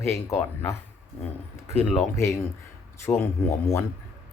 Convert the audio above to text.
เพลงก่อนเนาะ ขึ้นร้องเพลงช่วงหัวม้วน